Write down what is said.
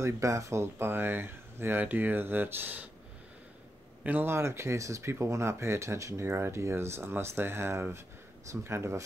Really baffled by the idea that in a lot of cases people will not pay attention to your ideas unless they have some kind of a